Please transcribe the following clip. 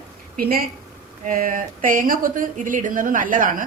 പിന്നെ തേങ്ങക്കൊത്ത് ഇതിലിടുന്നത് നല്ലതാണ്.